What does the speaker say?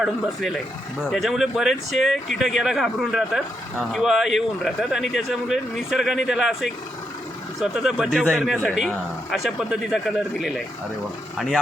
काढून बसलेला आहे. त्याच्यामुळे बरेचसे कीटक याला घाबरून राहतात किंवा येऊन राहतात आणि त्याच्यामुळे निसर्गाने त्याला असं एक स्वतःचा बचाव Design केलंय, करण्यासाठी अशा पद्धतीचा कलर दिलेला आहे. अरे वा, आणि.